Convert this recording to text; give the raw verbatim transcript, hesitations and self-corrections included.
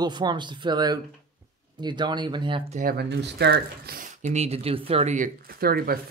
Forms to fill out. You don't even have to have a new start. You need to do thirty, thirty by